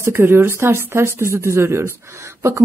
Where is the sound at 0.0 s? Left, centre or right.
Right.